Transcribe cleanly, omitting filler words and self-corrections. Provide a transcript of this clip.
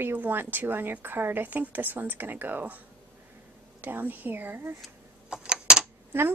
You want to on your card. I think this one's going to go down here. And I'm